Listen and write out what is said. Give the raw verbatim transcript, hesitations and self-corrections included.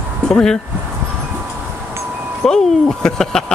Over here. Whoa!